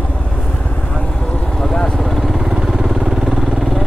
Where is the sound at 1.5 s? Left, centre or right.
Centre.